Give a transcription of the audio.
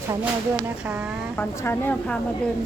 Channel ด้วยนะคะตอน Channel พามาเดิน